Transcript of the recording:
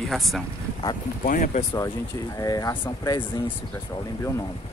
Ração. Acompanha, pessoal, a gente é ração Presence, pessoal, lembrei o nome.